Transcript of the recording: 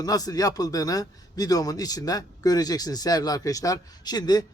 Nasıl yapıldığını videomun içinde göreceksiniz sevgili arkadaşlar. Şimdi